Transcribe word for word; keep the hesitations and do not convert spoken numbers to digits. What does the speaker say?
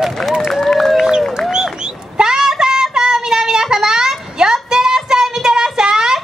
さあさあさあ、皆皆様、寄ってらっしゃい、見てらっしゃい。